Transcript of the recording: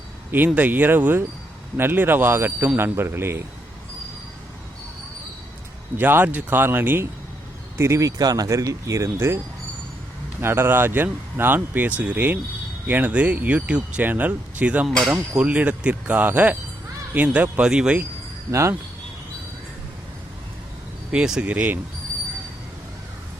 இந்த இரவு நள்ளிரவாகட்டும் நண்பர்களே. ஜார்ஜ் காலனி திருவிக்கா நகரில் இருந்து நடராஜன் நான் பேசுகிறேன். எனது யூடியூப் சேனல் சிதம்பரம் கொள்ளிடத்திற்காக இந்த பதிவை நான் பேசுகிறேன்.